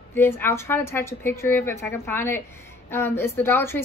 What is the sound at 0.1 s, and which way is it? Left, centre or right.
A woman's voice, centre.